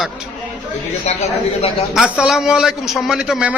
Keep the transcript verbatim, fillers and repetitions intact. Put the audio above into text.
এদিকে তাকান, এদিকে তাকান। আসসালামু আলাইকুম সম্মানিত মেহমান।